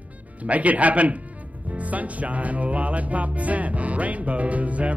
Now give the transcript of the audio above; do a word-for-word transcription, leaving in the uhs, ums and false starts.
To make it happen. Sunshine, lollipops, and rainbows.